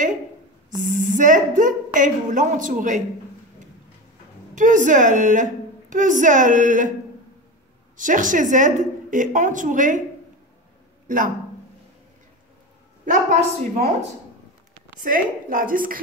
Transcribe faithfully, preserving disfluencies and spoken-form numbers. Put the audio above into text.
Z et vous l'entourez. Puzzle, puzzle. Cherchez Z et entourez là. La page suivante, c'est la description.